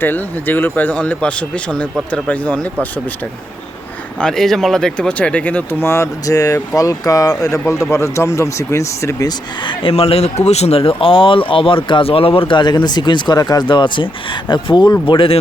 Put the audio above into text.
যেগুলোর price only 520, only প্রত্যেকটা price কিন্তু অনলি 520 টাকা। আর এই যে মালটা দেখতে পাচ্ছ, এটা কিন্তু তোমার যে কলকা, এটা বলতে পারো জমজম sequence three piece. এই মালটা কিন্তু খুবই সুন্দর, এটা অল ওভার কাজ, অল ওভার কাজ, এখানে সিকুয়েন্স করা কাজ দেওয়া আছে, ফুল বডি।